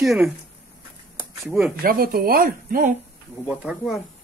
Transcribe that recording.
Aqui, né? Segura. Já botou o óleo? Não. Vou botar agora.